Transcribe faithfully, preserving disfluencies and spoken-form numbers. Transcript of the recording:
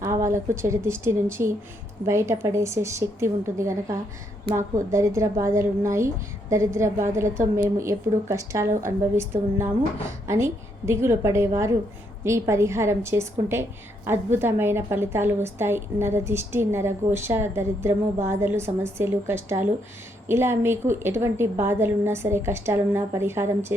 ఆవాలకు చెడు దిష్టి నుంచి బయటపడేసే శక్తి ఉంటుంది కనుక మాకు దరిద్ర బాధలు ఉన్నాయి, దరిద్ర బాధలతో మేము ఎప్పుడూ కష్టాలు అనుభవిస్తూ ఉన్నాము అని దిగులు పడేవారు ఈ పరిహారం చేసుకుంటే అద్భుతమైన ఫలితాలు వస్తాయి. నరదిష్టి, నరఘోష, దరిద్రము, బాధలు, సమస్యలు, కష్టాలు ఇలా మీకు ఎటువంటి బాధలున్నా సరే, కష్టాలున్నా పరిహారం.